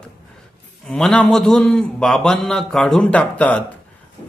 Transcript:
मनामधून बाबांना काढून टाकतात.